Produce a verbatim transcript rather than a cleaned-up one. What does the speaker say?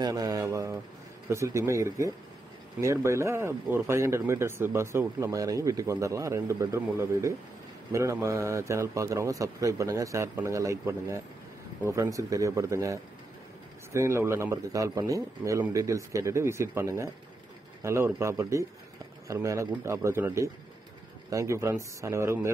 ஃபெசிலிட்டியுமே இருக்குது. நியர்பையில் ஒரு five hundred metres பஸ்ஸை விட்டு நம்ம இறங்கி வீட்டுக்கு வந்துடலாம். ரெண்டு பெட்ரூம் உள்ள வீடு. மேலும் நம்ம சேனல் பார்க்குறவங்க சப்ஸ்கிரைப் பண்ணுங்கள், ஷேர் பண்ணுங்கள், லைக் பண்ணுங்கள், உங்கள் ஃப்ரெண்ட்ஸுக்கு தெரியப்படுத்துங்க. ஸ்க்ரீனில் உள்ள நம்பருக்கு கால் பண்ணி மேலும் டீட்டெயில்ஸ் கேட்டுட்டு விசிட் பண்ணுங்கள். நல்ல ஒரு ப்ராப்பர்ட்டி, அருமையான good opportunity. Thank you friends. அனைவரும்.